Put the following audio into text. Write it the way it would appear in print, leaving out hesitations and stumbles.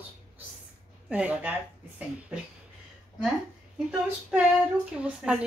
Devagar e sempre, né? Então, espero que vocês...